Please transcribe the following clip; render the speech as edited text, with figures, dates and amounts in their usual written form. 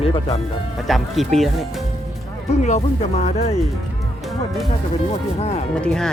นี้ประจำครับ ประจำกี่ปีแล้วเนี่ย เราเพิ่งจะมาได้ งวดนี้น่าจะเป็นงวดที่5 งวดที่